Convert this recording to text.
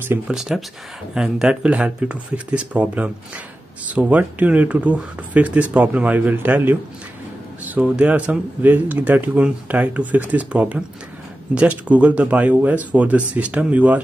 Simple steps, and that will help you to fix this problem. So what you need to do to fix this problem, I will tell you. So there are some ways that you can try to fix this problem. Just Google the BIOS for the system you are